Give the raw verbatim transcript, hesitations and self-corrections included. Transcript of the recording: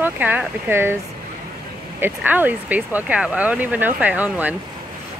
Cap because it's Allie's baseball cap. I don't even know if I own one.